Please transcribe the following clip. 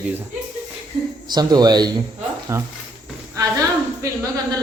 ગયું છે. સમતું હોય આવી ગયું. હા. આજે ફિલ્મ અંદર.